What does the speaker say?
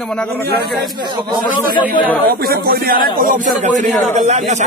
मना कर रखा है। ऑफिसर कोई नहीं आ रहा है, कोई ऑफिसर कोई नहीं आ रहा।